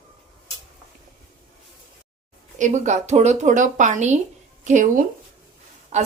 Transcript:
हे बघा, थोडं थोडं पाणी घेऊन.